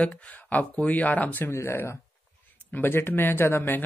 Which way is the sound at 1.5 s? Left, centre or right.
Left.